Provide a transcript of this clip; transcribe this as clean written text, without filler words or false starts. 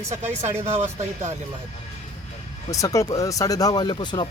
सकाळी 10:30 वाजता इथं आलेलो आहे. मग सकाळ 10:30 वाजल्यापासून.